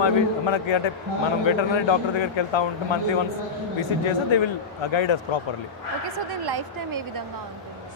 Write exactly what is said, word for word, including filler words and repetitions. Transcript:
అవి మనకి అంటే మనం వెటర్నరీ డాక్టర్ దగ్గరికి వెళ్తూ ఉంటే monthly once visit చేస్తే they will guide us properly. Okay, so దీని లైఫ్ టైం ఏ విధంగా ఉంటుంది?